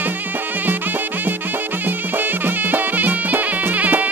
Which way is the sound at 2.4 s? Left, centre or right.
Right.